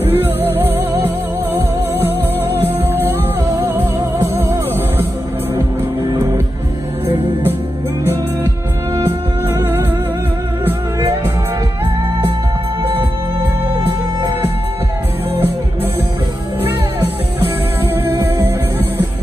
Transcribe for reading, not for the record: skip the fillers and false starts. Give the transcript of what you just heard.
Tình.